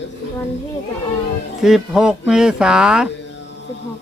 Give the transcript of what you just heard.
วันที่จะออก 16 เมษา 16